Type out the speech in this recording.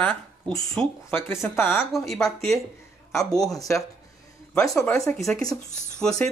O suco, vai acrescentar água e bater a borra, certo? Vai sobrar isso aqui. Isso aqui, se você